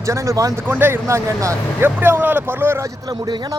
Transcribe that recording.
ஜனங்கள் வாழ்ந்து கொண்டே இருந்தாங்கன்னா எப்படி அவங்களால பரலோக ராஜ்யத்தில் முடியும்? ஏன்னா